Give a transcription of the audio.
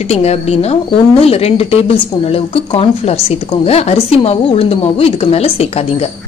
விட்டுட்டீங்க அப்படின்னா 1 இல்லை 2 டேபிள் ஸ்பூன் அளவுக்கு கார்ன்ஃப்ளவர் சேர்த்துக்கோங்க. அரிசி மாவும் உளுந்து மாவும் இதுக்கு மேலே சேர்க்காதீங்க.